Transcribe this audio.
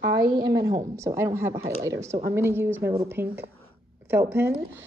I am at home, so I don't have a highlighter. So I'm gonna use my little pink felt pen.